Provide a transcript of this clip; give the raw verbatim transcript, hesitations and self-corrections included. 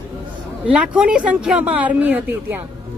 લાખોની સંખ્યામાં આર્મી હતી ત્યાં.